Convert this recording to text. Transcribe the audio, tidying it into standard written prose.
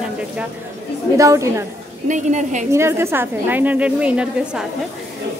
100 का without inner? नहीं, inner है। इनर के साथ है, 900 में इनर के साथ है।